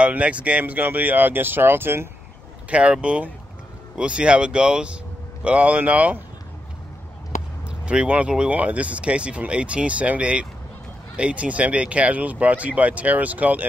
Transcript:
Next game is going to be against Charlton, Caribou. We'll see how it goes. But all in all, 3-1 is what we want. This is Casey from 1878 Casuals, brought to you by Terrorist Cult.